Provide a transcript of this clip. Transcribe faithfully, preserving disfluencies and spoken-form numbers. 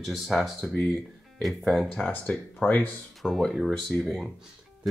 It just has to be a fantastic price for what you're receiving.